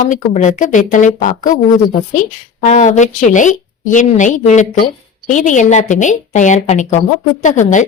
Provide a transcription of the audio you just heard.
சாமி கும்பிடுறதுக்கு வெத்தலை பாக்கு, ஊதுபத்தி, வெற்றிலை, எண்ணெய், விளக்கு இது எல்லாத்தையுமே தயார் பண்ணிக்கோங்க. புத்தகங்கள்.